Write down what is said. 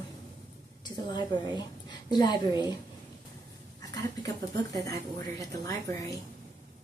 To the library. The library. I've got to pick up a book that I've ordered at the library.